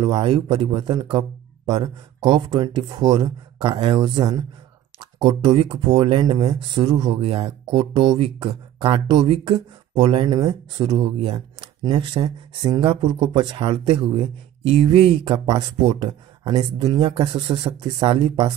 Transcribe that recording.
जलवायु परिवर्तन कप पर COP24 का आयोजन कोटोविक पोलैंड में शुरू हो गया है। काटोविक पोलैंड में शुरू हो गया है। नेक्स्ट है, सिंगापुर को पछाड़ते हुए UAE का पासपोर्ट यानी दुनिया का सबसे शक्तिशाली।